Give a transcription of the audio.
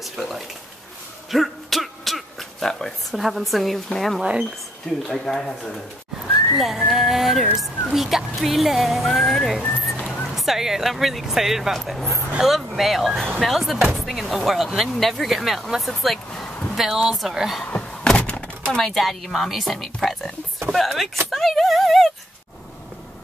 But like that way. That's what happens when you have man legs. Dude, that guy has a... Letters. We got 3 letters. Sorry guys, I'm really excited about this. I love mail. Mail is the best thing in the world, and I never get mail unless it's like bills or when my daddy and mommy send me presents. But I'm excited!